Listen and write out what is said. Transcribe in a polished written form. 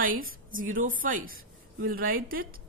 505. We'll write it.